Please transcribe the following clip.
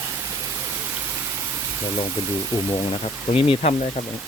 เราลองไปดูอุโมงค์นะครับ ตรงนี้มีถ้ำด้วยครับ